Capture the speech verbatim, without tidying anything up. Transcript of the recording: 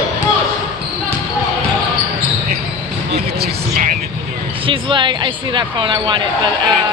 Look at you smiling. She's like, I see that phone, I want it, but uh.